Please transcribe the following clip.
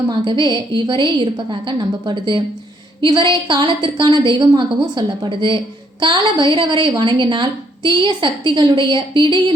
இவரே இருப்பதாக நம்பப்படுது. இவரே காலத்திற்கான தெய்வமாகவும் சொல்லப்படுது. கால பைரவரை வணங்கினால் தீய சக்திகளுடைய பிடியில்